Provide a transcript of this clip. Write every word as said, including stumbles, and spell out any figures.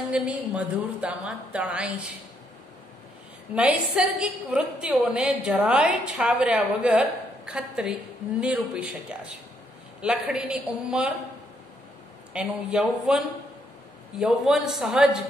પ્રસંગની મધુરતામાં તણાઈ છે. નૈસર્ગિક વૃત્તિઓને જરાય છાવર્યા વગર ખત્રી નિરૂપી શક્યા છે. લખડીની ઉંમર, એનું યૌવન, યૌવન સહજ.